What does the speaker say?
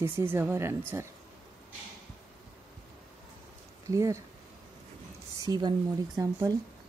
This is our answer. Clear? See one more example.